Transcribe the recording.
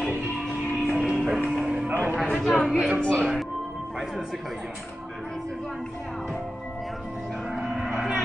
它叫月季。白色是可以用的。它一直乱跳，怎样？